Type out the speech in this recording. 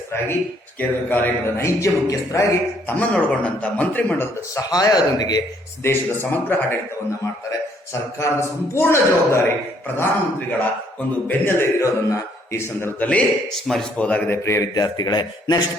ಮುಖ್ಯಸ್ಥರಾಗಿ, ಕೇಂದ್ರ ಕಾರ್ಯಾಂಗದ ನೈಜ ಮುಖ್ಯಸ್ಥರಾಗಿ ತಮ್ಮನ್ನೊಳಗೊಂಡಂತ ಮಂತ್ರಿಮಂಡಲದ ಸಹಾಯದೊಂದಿಗೆ ದೇಶದ ಸಮಗ್ರ ಆಡಳಿತವನ್ನ ಮಾಡ್ತಾರೆ. ಸರ್ಕಾರದ ಸಂಪೂರ್ಣ ಜವಾಬ್ದಾರಿ ಪ್ರಧಾನಮಂತ್ರಿಗಳ ಒಂದು ಬೆನ್ನಲ್ಲಿ ಇರೋದನ್ನ ಈ ಸಂದರ್ಭದಲ್ಲಿ ಸ್ಮರಿಸಬಹುದಾಗಿದೆ, ಪ್ರಿಯ ವಿದ್ಯಾರ್ಥಿಗಳೇ. ನೆಕ್ಸ್ಟ್.